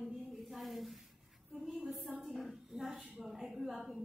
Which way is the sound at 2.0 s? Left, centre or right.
Right.